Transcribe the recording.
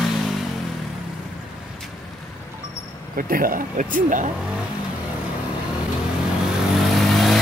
కొట్టారా? వచ్చిందా?